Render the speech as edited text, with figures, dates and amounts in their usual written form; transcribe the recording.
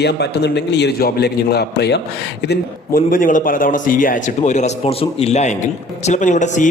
ചെയ്യാൻ പറ്റുന്നുണ്ടെങ്കിൽ ഈ ഒരു ജോബിലേക്ക് നിങ്ങൾ അപ്ലൈ ചെയ്യാം. ഇതിന് മുൻപ് നിങ്ങൾ പലതവണ CV അയച്ചിട്ടും ഒരു റെസ്പോൺസും ഇല്ല എങ്കിൽ ചിലപ്പോൾ നിങ്ങളുടെ CV.